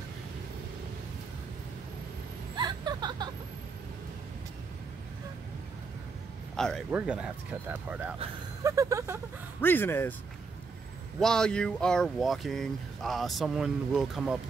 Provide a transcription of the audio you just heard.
All right, we're gonna have to cut that part out. Reason is, while you are walking, someone will come up